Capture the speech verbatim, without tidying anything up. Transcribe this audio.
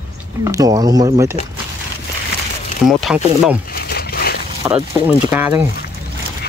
នោះអានោះមិនមិនទេមកថងទុកម្ដុំអត់ឲ្យទុកនឹងចកាអញ្ចឹង។